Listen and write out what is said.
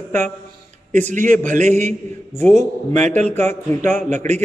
सकता। इसलिए भले ही वो मेटल का खूंटा लकड़ी के।